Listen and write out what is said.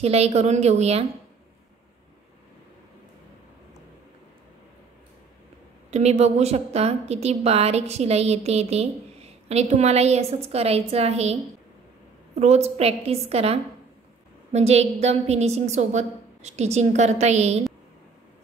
शिलाई करून घेऊया. तुम्ही बघू शकता किती बारीक शिलाई येते येते आणि तुम्हालाही असंच करायचं आहे. रोज प्रॅक्टिस करा, म्हणजे एकदम फिनिशिंगसोबत स्टिचिंग करता येईल.